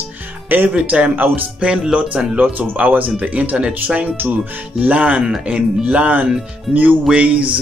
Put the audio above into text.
Every time I would spend lots and lots of hours in the internet trying to learn and learn new ways.